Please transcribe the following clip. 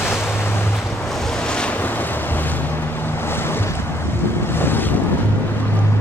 (no speech)